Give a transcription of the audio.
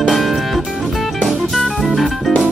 (no speech)